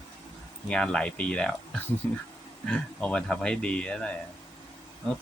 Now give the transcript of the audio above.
งานหลายปีแล้ว เอามาทำให้ดีนะหน่อย